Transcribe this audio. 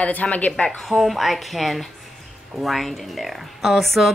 By the time I get back home, I can grind in there. Also,